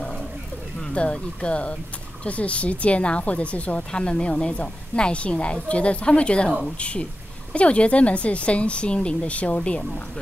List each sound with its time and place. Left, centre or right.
0.7 s speech: centre